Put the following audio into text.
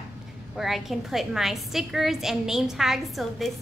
where I can put my stickers and name tags. So this